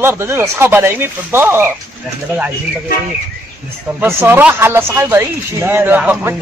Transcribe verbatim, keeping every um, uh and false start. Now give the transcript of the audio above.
الأرض دي أصحابها نايمين في الدار. إحنا بقى عايزين بقى إيه؟ نستلقط. بصراحة اللي صاحبها إيش. لا يا عم.